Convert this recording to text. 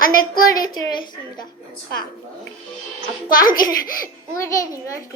안에 꿀이 들어있습니다. 꽉이를 꿀이 들어있습니다.